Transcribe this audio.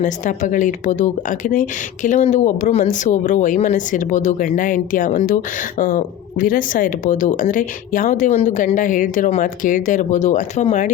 ಮನಸ್ತಾಪಗಳಿರ್ಬೋದು, ಹಾಗೆಯೇ ಕೆಲವೊಂದು ಒಬ್ಬರು ಮನಸ್ಸು ಒಬ್ಬರು ವೈಮನಸ್ಸಿರ್ಬೋದು, ಗಂಡ ಹೆಂಡತಿಯ ಒಂದು ವಿರಸ ಇರ್ಬೋದು. ಅಂದರೆ ಯಾವುದೇ ಒಂದು ಗಂಡ ಹೇಳ್ದಿರೋ ಮಾತು ಕೇಳದೇ ಇರ್ಬೋದು ಅಥವಾ ಮಾಡಿ.